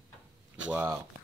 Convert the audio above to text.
Wow.